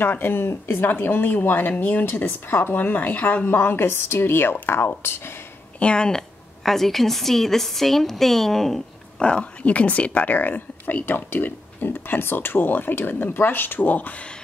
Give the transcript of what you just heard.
Is not the only one immune to this problem. I have Manga Studio out, and as you can see, the same thing, well, you can see it better if I don't do it in the pencil tool, if I do it in the brush tool.